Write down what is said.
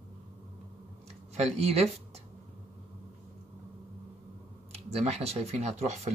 فال E left زي ما إحنا شايفين هتروح في.